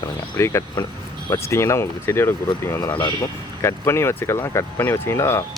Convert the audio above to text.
அப்படியே கட் பண்ணி வச்சிட்டிங்கன்னா உங்களுக்கு செடியோட குரோத்திங் வந்து நல்லாயிருக்கும். கட் பண்ணி வச்சுக்கலாம். கட் பண்ணி வச்சிங்கன்னா.